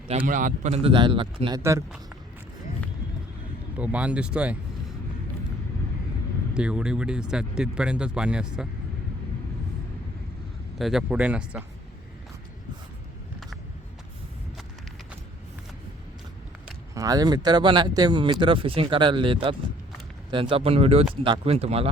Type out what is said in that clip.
त्यामुळे आतपर्यंत जायला लागतं, नाहीतर तो बांध दिसतोय, ते उडी उडी दिसतात, तिथपर्यंतच पाणी असतं, त्याच्या पुढे नसतं. माझे मित्र पण आहेत, ते मित्र फिशिंग करायला येतात, त्यांचा पण व्हिडिओ दाखवेन तुम्हाला.